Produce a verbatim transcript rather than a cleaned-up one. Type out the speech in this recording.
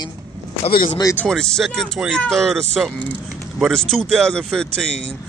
I think it's May twenty-second, twenty-third or something, but it's two thousand fifteen.